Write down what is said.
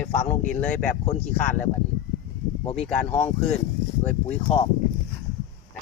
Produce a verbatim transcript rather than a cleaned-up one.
ฝังลงดินเลยแบบคนขี้คร้านแล้วบัดนี้ บ่มีการห้องพื้นด้วยปุ๋ยคอก